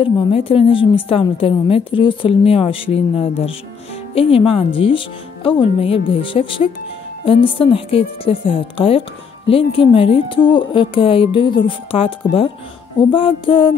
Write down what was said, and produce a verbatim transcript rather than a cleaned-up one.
ترمومتر نجم يستعمل ترمومتر يوصل مية وعشرين درجة. اني ما عنديش. أول ما يبدا يشكشك نستنى حكاية ثلاثة دقائق لين كيما ريتو يبداو يظهروا فقاعات كبار، وبعد.